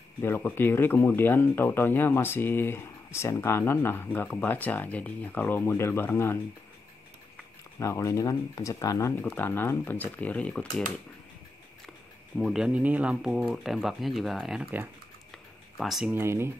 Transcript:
Belok ke kiri kemudian tahu-taunya masih sen kanan, nah nggak kebaca jadinya kalau model barengan. Nah kalau ini kan pencet kanan ikut kanan, pencet kiri ikut kiri. Kemudian ini lampu tembaknya juga enak ya, passingnya ini.